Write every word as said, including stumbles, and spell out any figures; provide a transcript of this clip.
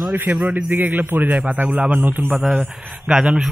জানুয়ারি ফেব্রুয়ারির দিকে এগুলো পড়ে যায় পাতাগুলো, আবার নতুন পাতা গাজানো।